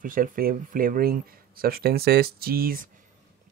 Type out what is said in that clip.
Artificial flavoring substances, cheese.